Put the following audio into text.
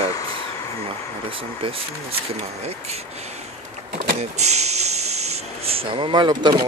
Machen wir das am besten, das gehen wir weg. Und jetzt schauen wir mal, ob der